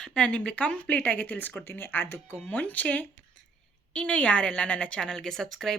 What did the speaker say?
ನಾನು ನಿಮಗೆ ಕಂಪ್ಲೀಟಾಗಿ ತಿಳಿಸ್ಕೊಡ್ತೀನಿ. ಅದಕ್ಕೂ ಮುಂಚೆ ಇನ್ನು ಯಾರೆಲ್ಲ ನನ್ನ ಚಾನಲ್ಗೆ ಸಬ್ಸ್ಕ್ರೈಬ್